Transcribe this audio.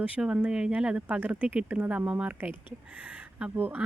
സന്തോഷമോ വന്നു കഴിഞ്ഞാൽ അത് പകർത്തി കിട്ടുന്നത് അമ്മമാർക്കായിരിക്കും. അപ്പോൾ.